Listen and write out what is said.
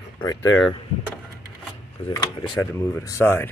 Right there, because I just had to move it aside.